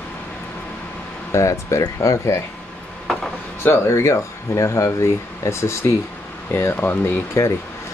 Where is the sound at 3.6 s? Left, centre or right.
Left.